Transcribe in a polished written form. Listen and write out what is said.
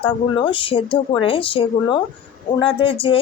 পাতাগুলো সেদ্ধ করে সেগুলো ওনাদের যে।